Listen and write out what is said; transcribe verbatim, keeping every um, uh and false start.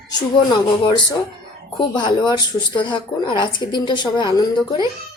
শুভ নববর্ষ, খুব ভালো আর সুস্থ থাকুন। আর আজকের দিনটা সবাই আনন্দ করে।